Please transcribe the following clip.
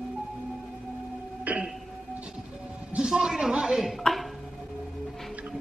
Sorry na nga eh.